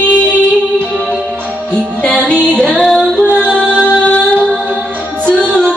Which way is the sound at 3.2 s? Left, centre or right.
Left.